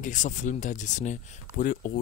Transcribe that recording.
एक ऐसा फिल्म था जिसने पूरे।